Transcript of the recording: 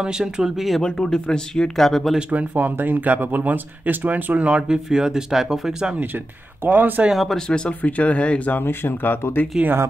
Examination will be able to differentiate capable student from the incapable ones. Students will not be fear this type of examination. कौन सा यहाँ पर special feature है examination का? तो देखिए यहाँ।